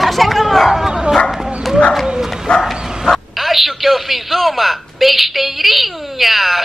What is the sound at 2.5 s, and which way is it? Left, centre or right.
Bow-wow, left.